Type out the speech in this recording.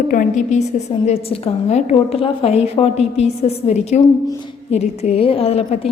20 pieces வந்து வச்சுருக்காங்க. டோட்டலாக 540 பீசஸ் வரைக்கும் இருக்குது. அதில்.